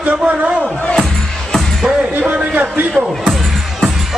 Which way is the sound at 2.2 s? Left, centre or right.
Right.